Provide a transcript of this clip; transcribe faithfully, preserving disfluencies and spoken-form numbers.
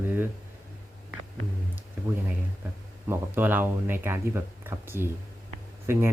หรือ อืมจะพูดยังไงดีแบบเหมาะกับตัวเราในการที่แบบขับขี่ ซึ่งแน่